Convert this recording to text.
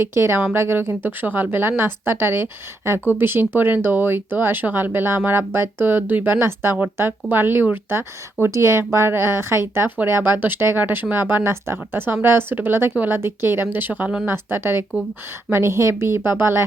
দেখিয়াইরাম, আমরা গেরো কিন্তু সকালবেলা নাস্তাটারে খুব বেশি ইম্পর্টেন্ট দেওয়া অইতো। আর সকালবেলা আমার আব্বায় তো দুইবার নাস্তা করতা, খুব আর্লি উঠতা, উঠিয়া একবার খাইতা, পরে আবার 10টা 11টার সময় আবার নাস্তা করতা। সো আমরা ছোটবেলা থাকি ওলা দেখিয়াইরাম যে সকালর নাস্তাটারে খুব মানে হেভি বা বালা।